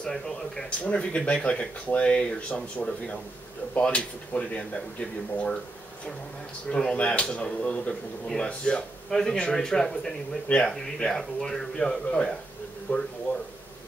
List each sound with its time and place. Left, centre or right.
0.0 s speech: centre
0.7 s speech: centre
6.7 s speech: centre
12.9 s speech: left